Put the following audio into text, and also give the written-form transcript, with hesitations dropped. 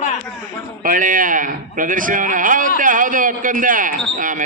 ಒಳ್ಳೆಯ ಪ್ರದರ್ಶನವನ್ನು. ಹೌದು ಹೌದು, ಒಕ್ಕೊಂದ ಆಮೇಲೆ.